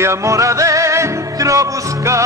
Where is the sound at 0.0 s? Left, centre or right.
Right.